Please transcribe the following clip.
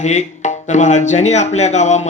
आहे. तर महाराज, ज्यांनी आपल्या गावामध्ये.